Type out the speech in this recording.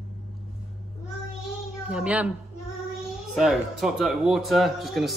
Yum, yum. So, topped up with water, just going to